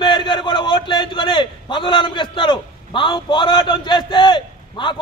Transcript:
Mayor గారు కూడా ఓట్లు వేయించుకొని పదవులు అనుమతిస్తున్నారు. మేము పోరాటం చేస్తే మా.